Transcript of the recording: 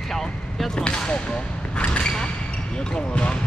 调要怎么拉？痛哦。啊？你要痛了吗？